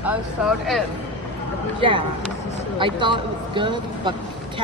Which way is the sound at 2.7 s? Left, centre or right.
Centre.